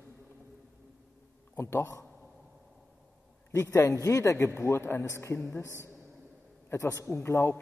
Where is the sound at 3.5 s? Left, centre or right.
Left.